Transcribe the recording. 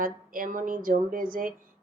এমনই জমবে যে।